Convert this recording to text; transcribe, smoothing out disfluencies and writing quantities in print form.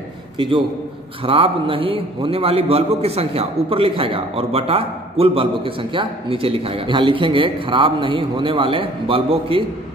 कि जो खराब नहीं होने वाली बल्बों की संख्या ऊपर लिखाएगा और बटा कुल बल्बों की संख्या नीचे लिखाएगा। यहाँ लिखेंगे खराब नहीं होने वाले बल्बों की।